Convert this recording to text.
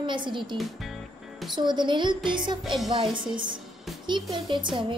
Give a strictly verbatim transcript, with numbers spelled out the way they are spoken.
Acidity. So the little piece of advice is, keep your kids away.